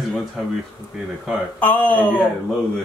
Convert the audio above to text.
One time we were smoking in the car. Oh. And you had Lola.